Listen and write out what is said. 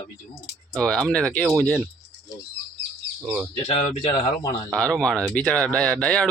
બીજું હું? ઓય, અમને તો કેવું છે ને. ઓય. જેઠાલાલ બિચારા સારો માણસ છે. સારો માણસ બિચારા, દયાળુ.